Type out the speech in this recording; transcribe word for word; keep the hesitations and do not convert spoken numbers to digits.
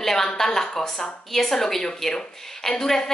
Levantar las cosas. Y eso es lo que yo quiero. Endurecer.